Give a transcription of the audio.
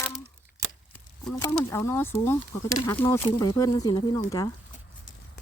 ำผู้ลางคนมันเอานอสูงเขาก็จะหักนอสูงไปเพิ่นจังซี่นะพี่น้องจ๋า